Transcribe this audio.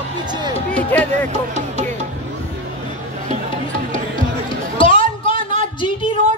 पीछे देखो, पीछे। कौन कौन आज जीटी रोड?